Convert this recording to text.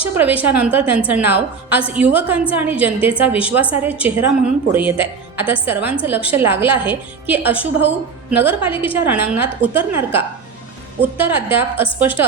प्रवेशानंतर त्यांचं नाव आज युवकांचा आणि जनतेचा विश्वासार्ह चेहरा म्हणून पुढे येत आहे. आता सर्वांचं लक्ष लागलं आहे की आशुभाऊ नगरपालिकेच्या रणांगणात उतरणार का? उत्तर अद्याप अस्पष्ट.